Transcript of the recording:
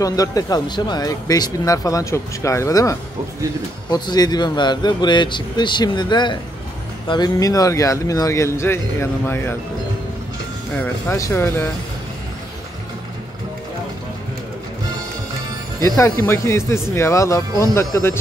14'te kalmış ama 5000'ler falan çokmuş galiba, değil mi? 37 bin. 37 bin verdi. Buraya çıktı. Şimdi de tabii minor geldi. Minor gelince yanıma geldi. Evet, ha şöyle. Yeter ki makine istesin ya. Valla 10 dakikada.